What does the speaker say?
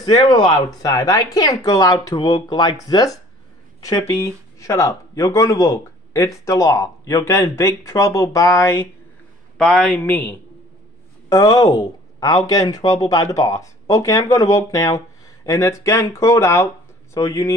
Zero outside. I can't go out to work like this. Chippy, shut up. You're going to work. It's the law. You'll get in big trouble by me. Oh, I'll get in trouble by the boss. Okay, I'm going to work now. And it's getting cold out, so you need